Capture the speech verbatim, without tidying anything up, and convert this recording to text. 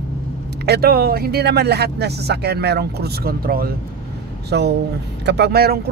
Ito, hindi naman lahat na sasakyan merong cruise control. So, kapag mayroong